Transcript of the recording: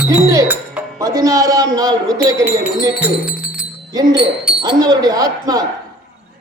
இன்று 16ஆம் நாள் ருத்ரகிரியை முன்னிட்டு இன்று அன்னவருடைய ஆத்மா.